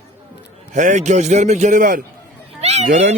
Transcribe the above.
Hey, gözlerimi geri ver. Göremiyorum.